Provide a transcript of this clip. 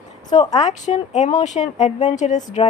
So action, emotion, adventurous.